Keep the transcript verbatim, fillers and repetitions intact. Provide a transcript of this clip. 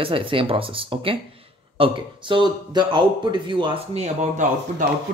Same process. Okay. Okay, so the output, if you ask me about the output, the output.